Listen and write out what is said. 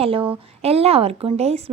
Hello, എല്ലാവർക്കും days.